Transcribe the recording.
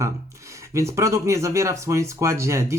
Więc produkt nie zawiera w swoim składzie.